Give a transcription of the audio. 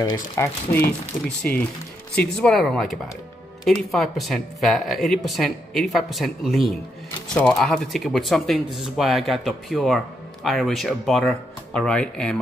Actually, let me see. See, this is what I don't like about it. 85% fat, 80%, 85% lean. So I have to take it with something. This is why I got the pure Irish butter, all right? And